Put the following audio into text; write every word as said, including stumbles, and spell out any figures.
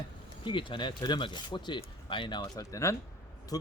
피기 전에 저렴하게 꽃이 많이 나왔을 때는.